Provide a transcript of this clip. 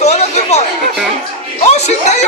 Toda, viu, boy? Oxi, tem.